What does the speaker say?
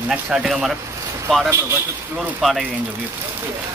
Next article हमारा उपाड़ा पर होगा, प्योर उपाड़ा की रेंज होगी।